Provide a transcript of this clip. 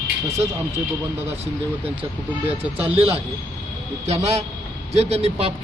तसंच आमचे बबनदादा शिंदे व त्यांच्या कुटुंबियाचं चाललेलं आहे. त्यांना जे त्यांनी पाप.